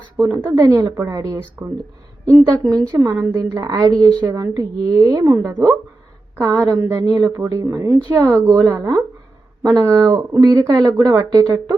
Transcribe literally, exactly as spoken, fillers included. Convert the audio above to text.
Spoon అంతా ధనియాల పొడి యాడ్ చేసుకోండి. ఇంతకు మించి మనం దీంట్లో యాడ్ చేసేదంటూ ఏముండదు. కారం, ధనియాల పొడి మంచిగా గోలాల మన బీరకాయలకు కూడా పట్టేటట్టు.